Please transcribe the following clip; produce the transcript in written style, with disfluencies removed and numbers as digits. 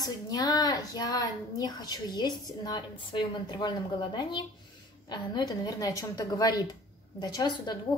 Дня я не хочу есть на своем интервальном голодании, но это, наверное, о чем-то говорит. До часу, до двух.